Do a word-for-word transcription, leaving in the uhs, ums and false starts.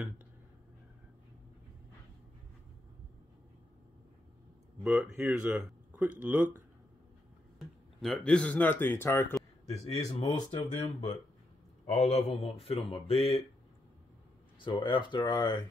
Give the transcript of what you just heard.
But here's a quick look. Now, this is not the entire collection. This is most of them, but all of them won't fit on my bed. So after I